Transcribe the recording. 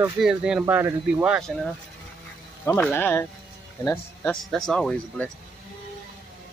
Is to anybody to be watching. I'm alive, and that's always a blessing.